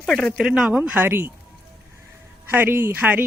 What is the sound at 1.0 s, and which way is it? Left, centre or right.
Speech, right.